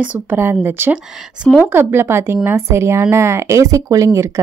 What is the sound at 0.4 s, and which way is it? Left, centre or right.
Speech, right.